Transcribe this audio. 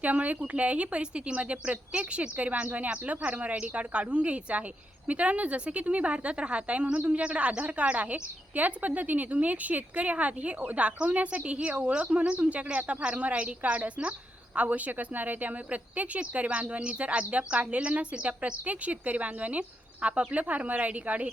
त्यामुळे कुठल्याही परिस्थितीमध्ये प्रत्येक शेतकरी बांधवाने आपलं farmer ID card काढून घ्यायचं आहे. मित्रांनो, जसं की तुम्ही भारतात राहताय म्हणून तुमच्याकडे आधार कार्ड आहे, त्याच पद्धतीने तुम्ही एक शेतकरी आहात हे दाखवण्यासाठी, ही ओळख म्हणून तुमच्याकडे आता farmer ID card असणं आवश्यक असणार आहे. त्यामुळे प्रत्येक शेतकरी बांधवांनी जर अद्याप काढलेलं नसेल, त्या प्रत्येक शेतकरी बांधवांनी आपापलं farmer ID card हे.